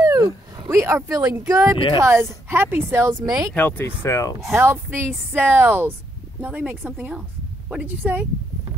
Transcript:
We are feeling good because happy cells make healthy cells. Healthy cells. No, they make something else. What did you say?